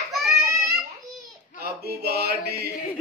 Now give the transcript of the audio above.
Abu body.